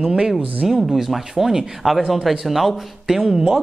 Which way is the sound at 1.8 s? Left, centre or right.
Centre.